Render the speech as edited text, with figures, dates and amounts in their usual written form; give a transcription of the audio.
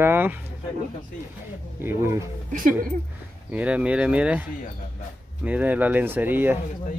Y uy, uy. Mire, mire, mire. Mire la lencería.